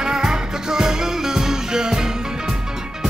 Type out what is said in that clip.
Optical illusion.